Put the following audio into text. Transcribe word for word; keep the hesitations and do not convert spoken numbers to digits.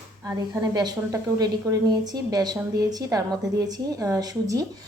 আর এখানে বেসনটাকেও রেডি করে নিয়েছি। বেসন দিয়েছি, তার মধ্যে দিয়েছি সুজি।